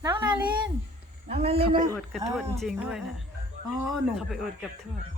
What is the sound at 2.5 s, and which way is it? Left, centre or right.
Speech, centre.